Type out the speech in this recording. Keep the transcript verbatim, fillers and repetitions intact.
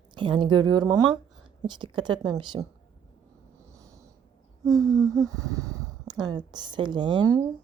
Yani görüyorum ama hiç dikkat etmemişim. Evet, Selin.